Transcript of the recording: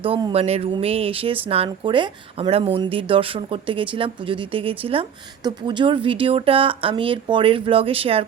একদম মানে রুমে এসে স্নান করে আমরা মন্দির দর্শন করতে গেছিলাম, পুজো দিতে গেছিলাম। তো পুজোর ভিডিওটা আমি এর পরের ব্লগে শেয়ার।